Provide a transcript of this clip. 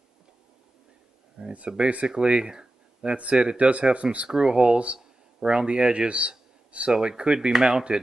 Alright, so basically that's it. It does have some screw holes around the edges, so it could be mounted.